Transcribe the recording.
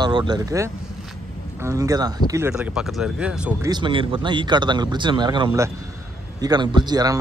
ரோட்டில் இருக்குது. இங்கே தான் கீழ்கட்டளைக்கு பக்கத்தில் இருக்குது. ஸோ கிரீஸ் மங்கி இருக்குது பார்த்தீங்கன்னா ஈக்காட்டுத்தாங்கல் பிரிட்ஜ் நம்ம இறங்குறோம்ல, ஈக்காட்டுத்தாங்கல் பிரிட்ஜ் இறங்கின.